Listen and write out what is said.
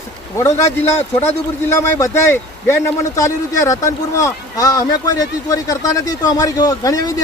વડોદરા જિલ્લા, છોટાઉદેપુર જિલ્લામાં બધાએ 2 નંબરનું ચાલી રહ્યું છે. રતનપુરમાં અમે કોઈ રેતી ચોરી કરતા નથી, તો અમારી ઘણી એવી.